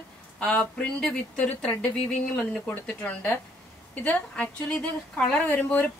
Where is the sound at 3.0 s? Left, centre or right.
Centre.